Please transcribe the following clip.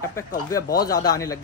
पे कौवे बहुत ज़्यादा आने लग।